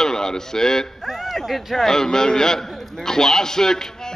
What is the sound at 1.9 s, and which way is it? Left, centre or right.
A man's voice, centre.